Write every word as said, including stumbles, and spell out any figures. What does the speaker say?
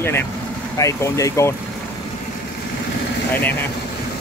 Nha anh em, tay côn dây côn. Đây anh em ha.